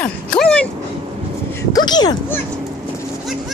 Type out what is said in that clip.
Go on. Go get him.